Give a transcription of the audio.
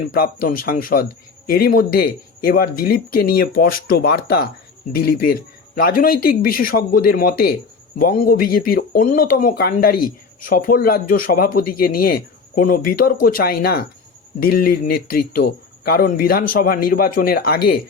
প্রাক্তন সাংসদ। এরই মধ্যে এবার দিলীপকে নিয়ে স্পষ্ট বার্তা দিলীপের। রাজনৈতিক বিশেষজ্ঞদের মতে, বঙ্গ বিজেপির অন্যতম কাণ্ডারি সফল রাজ্য সভাপতিকে নিয়ে কোনো বিতর্ক চায় না দিল্লির নেতৃত্ব। কারণ বিধানসভা নির্বাচনের আগে।